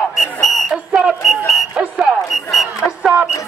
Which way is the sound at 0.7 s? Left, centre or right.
Centre.